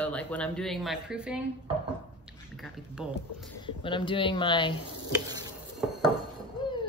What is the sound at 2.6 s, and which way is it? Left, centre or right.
Speech, centre.